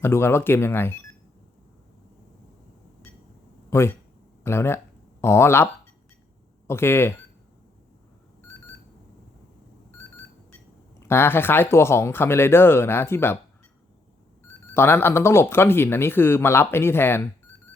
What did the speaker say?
มาดูกันว่าเกมยังไง เฮ้ย อะไรวะเนี่ย อ๋อ รับ โอเค นะคล้ายๆตัวของคาเมนไรเดอร์นะ ที่แบบ ตอนนั้นอันนั้นต้องหลบก้อนหิน อันนี้คือมารับไอ้นี่แทน